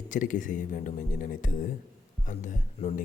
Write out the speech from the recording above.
எச்சரிக்கை செய்ய வேண்டும் என்று நினைத்தது அந்த நொண்டி.